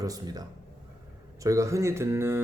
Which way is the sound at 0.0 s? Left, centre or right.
Centre.